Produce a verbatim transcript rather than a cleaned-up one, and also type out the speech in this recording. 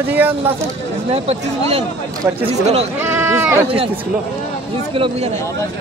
जी अंदाज से इसमें पच्चीस वजन, पच्चीस किलो, पच्चीस तीस किलो, बीस किलो वजन है।